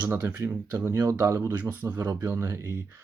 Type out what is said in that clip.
Że na ten film tego nie odda, ale był dość mocno wyrobiony i